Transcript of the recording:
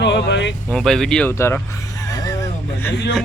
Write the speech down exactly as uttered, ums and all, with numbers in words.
હું ભાઈ વિડીયો ઉતારો.